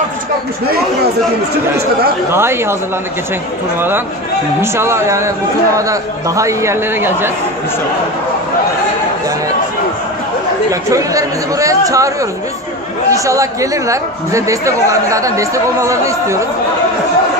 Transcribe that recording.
Çıkartmış. Neye itiraz ediyorsunuz? Çıkın işte da. Daha iyi hazırlandık geçen turnuvadan. İnşallah yani bu turnuvada daha iyi yerlere geleceğiz. İnşallah. Yani ya köylülerimizi buraya çağırıyoruz biz. İnşallah gelirler. Bize destek olurlar. Biz zaten destek olmalarını istiyoruz.